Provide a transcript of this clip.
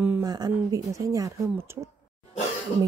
Mà ăn vị nó sẽ nhạt hơn một chút. Mình.